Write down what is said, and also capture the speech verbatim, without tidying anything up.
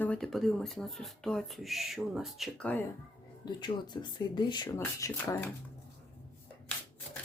Давайте подивимося на цю ситуацію, що нас чекає, до чого це все йде, що нас чекає.